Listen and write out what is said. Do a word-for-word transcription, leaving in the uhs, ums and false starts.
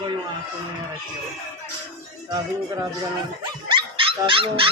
Yung aso ng rescue. Sabi ko, grabe ka naman. Sabi ko,